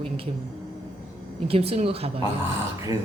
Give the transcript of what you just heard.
인캠 쓰는 거 가발이야. 아, 그래서.